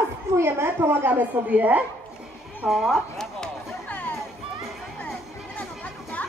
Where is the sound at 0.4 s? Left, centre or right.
Right.